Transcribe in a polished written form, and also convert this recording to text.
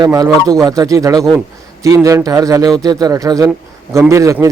मालवाहतूक वाहताची धडक होऊन 3 जण ठार झाले होते, तर 18 जण गंभीर जखमी.